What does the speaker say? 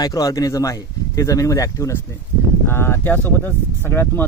Micro organism आहे ते जमिनीमध्ये ॲक्टिव्ह नसणे. त्यासोबतच सगळ्यात.